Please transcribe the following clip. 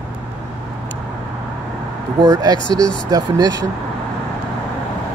The word Exodus definition.